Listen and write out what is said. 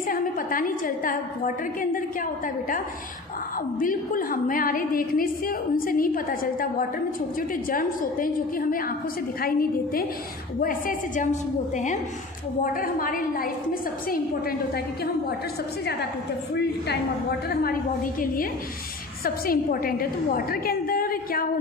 से हमें पता नहीं चलता है। वाटर के अंदर क्या होता है बेटा, बिल्कुल हमारे देखने से उनसे नहीं पता चलता। वाटर में छोटे छोटे जर्म्स होते हैं जो कि हमें आंखों से दिखाई नहीं देते, वो ऐसे ऐसे जर्म्स होते हैं। वाटर हमारे लाइफ में सबसे इम्पोर्टेंट होता है क्योंकि हम वाटर सबसे ज़्यादा पीते हैं फुल टाइम, और वाटर हमारी बॉडी के लिए सबसे इम्पोर्टेंट है। तो वाटर के अंदर क्या हो